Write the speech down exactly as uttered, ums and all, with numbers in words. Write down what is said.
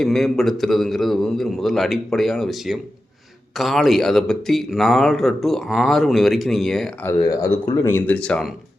மேம்படுத்துறதுங்கிறது வந்து முதல் அடிப்படையான விஷயம். காலை அதை பற்றி நாலரை டு ஆறு மணி வரைக்கும் நீங்கள் அது அதுக்குள்ளே நீங்கள் எந்திரிச்சாகணும்.